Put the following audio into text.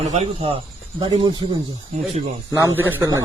বাড়ি কোথায়? বাড়ি মুন্সিগঞ্জ। মুন্সিগঞ্জ। নাম জিজ্ঞেস করেন।